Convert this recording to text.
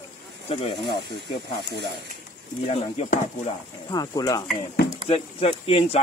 这个也很好吃，叫拍骨啦，宜兰人叫拍骨啦。拍骨啦。哎，这腌仔。